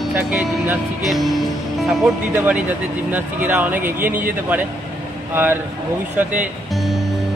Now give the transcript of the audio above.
বাচ্চাকে জিমনাস্টিকের সাপোর্ট দিতে পারি, যাতে জিমনাস্টিক এরা অনেক এগিয়ে নিয়ে যেতে পারে। আর ভবিষ্যতে।